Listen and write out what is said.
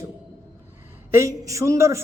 এই সুন্দর।